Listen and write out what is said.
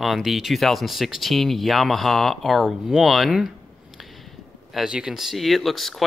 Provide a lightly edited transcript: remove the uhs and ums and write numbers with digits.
On the 2016 Yamaha R1. As you can see, it looks quite